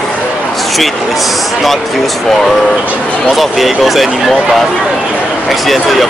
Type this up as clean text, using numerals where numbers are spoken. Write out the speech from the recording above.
Street is not used for motor vehicles anymore, but accidentally a